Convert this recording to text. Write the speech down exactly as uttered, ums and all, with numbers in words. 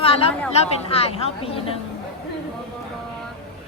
ว่าแล้วเราเป็นอายเฮาปีหนึ่ง บอบอบอ